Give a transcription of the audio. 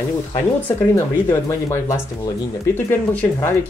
Ханівуд. Ханівуд — це країна мрій, де ведмеді мають власні володіння. P2P блокчейн гра, в якій